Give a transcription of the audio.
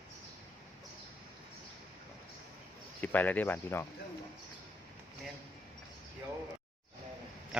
สิไปแล้วเด้บ้านพี่น้อง แม่นเดี๋ยว